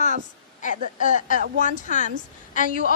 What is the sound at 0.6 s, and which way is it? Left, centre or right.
A woman's voice, left.